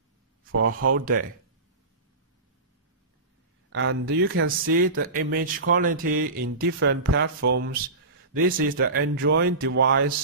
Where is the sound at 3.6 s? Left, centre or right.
Right.